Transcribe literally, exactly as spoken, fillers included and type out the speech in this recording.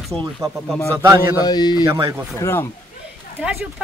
Solu i pa pa pa za dan jedan jama je gotovo. Kramp. Tražio.